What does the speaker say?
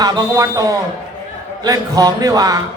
ภะคะวะโต เล่นของนี่หว่า